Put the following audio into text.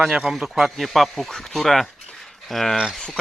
Wam dokładnie papug, które